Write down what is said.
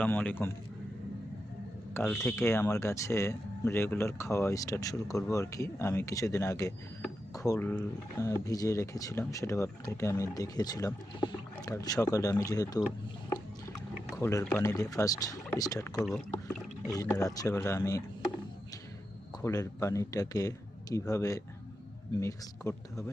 আসসালামু আলাইকুম। কাল থেকে আমার গাছে রেগুলার খাওয়া স্টার্ট শুরু করব আর কি। আমি কিছুদিন আগে খোল ভিজিয়ে রেখেছিলাম, সেটা আপনাদেরকে আমি দেখিয়েছিলাম। কাল সকালে আমি যেহেতু খোলের পানি দিয়ে ফার্স্ট স্টার্ট করব, এই জন্য রাত্রেবেলা আমি খোলের পানিটাকে কিভাবে মিক্স করতে হবে।